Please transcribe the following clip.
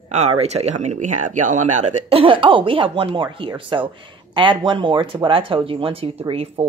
I already tell you how many we have, y'all. I'm out of it. Oh, we have one more here. So add one more to what I told you. 1, 2, 3, 4.